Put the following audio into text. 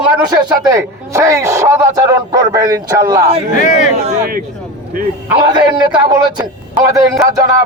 মানুষের সাথে সেই সদাচরণ করবেন ইনশাল্লাহ। আমাদের নেতা বলেছেন, আমাদের নেতা জনাব।